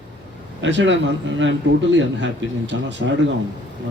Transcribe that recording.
I said, "I'm totally unhappy." నేను చాలా సాడ్గా ఉన్నాను.